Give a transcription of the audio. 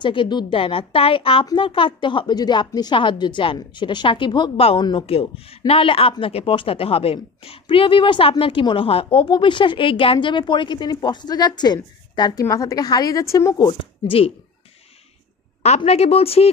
বাচ্চাকে দুধ দেয় না, তাই আপনার কাঁদতে হবে যদি আপনি সাহায্য চান, সেটা সাকিব হোক বা অন্য কেউ, নাহলে আপনাকে পস্তাতে হবে। প্রিয় ভিউয়ার্স, আপনার কি মনে হয় অপু বিশ্বাস এই গ্যাঞ্জামে পড়ে কি তিনি পস্তাতে যাচ্ছেন? তার কি মাথা থেকে হারিয়ে যাচ্ছে মুকুট? জি, আপনাকে বলছি।